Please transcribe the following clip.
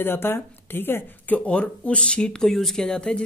जाता है, ठीक है, कि और उस शीट को यूज किया जाता है।